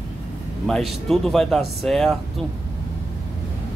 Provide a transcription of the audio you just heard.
Mas tudo vai dar certo.